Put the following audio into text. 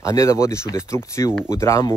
A ne da vodiš u destrukciju, u dramu.